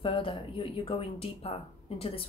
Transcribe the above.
Further. You're going deeper into this.